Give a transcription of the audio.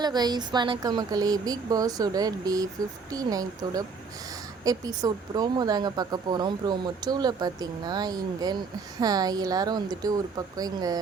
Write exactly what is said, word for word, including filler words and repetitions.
Hello guys, வணக்கம் மக்களே. Big பாஸோட டே fifty நைன்த்தோட episode promo தாங்க பார்க்க போகிறோம். ப்ரோமோ டூவில் பார்த்தீங்கன்னா இங்கே எல்லாரும் வந்துட்டு ஒரு பக்கம் இங்கே.